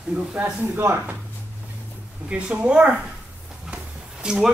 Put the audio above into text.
And go fast in the guard. Okay, so more you work.